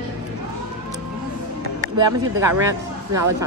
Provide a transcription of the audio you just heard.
But I'm gonna see if they got ranch. No, it's not.